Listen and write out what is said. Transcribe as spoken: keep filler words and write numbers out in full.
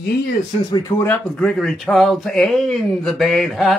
Years since we caught up with Gregory Childs and the band Heart.